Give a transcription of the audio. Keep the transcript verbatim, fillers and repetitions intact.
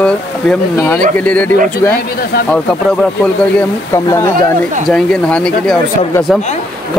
अभी हम नहाने के लिए रेडी हो चुके हैं और कपड़ा वपड़ा खोल करके हम कमला में जाने जाएंगे नहाने के लिए। और सब का सब।